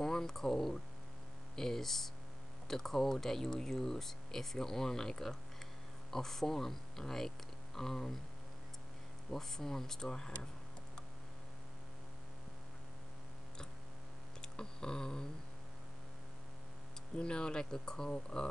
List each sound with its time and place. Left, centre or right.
0.0 s speech: centre
9.3 s speech: centre
14.4 s a sound: centre
17.2 s speech: centre